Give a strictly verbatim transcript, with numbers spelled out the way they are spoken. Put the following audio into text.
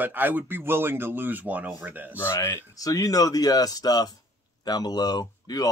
But I would be willing to lose one over this. Right. So you know the uh, stuff down below. Do all.